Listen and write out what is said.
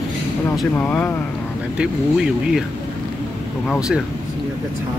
我老师嘛啊，来啲无有意啊，同好势。是个茶。